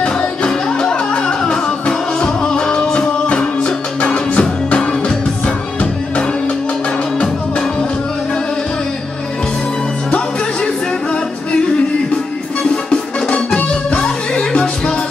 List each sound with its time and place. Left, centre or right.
0.0 s music: left
0.5 s flamenco: centre
4.0 s music: left
12.9 s music: left